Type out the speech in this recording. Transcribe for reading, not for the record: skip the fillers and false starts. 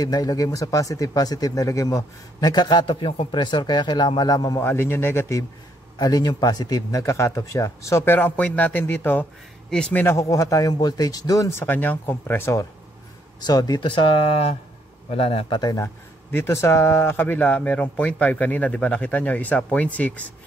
Na ilagay mo sa positive, positive na ilagay mo, nagka-cut off yung compressor, kaya kailangan malaman mo alin yung negative, alin yung positive, nagka-cut off siya. So pero ang point natin dito is may nakukuha tayong voltage dun sa kanyang compressor. So dito sa, wala na, patay na. Dito sa kabila, merong 0.5 kanina, di ba nakita nyo, isa 0.6.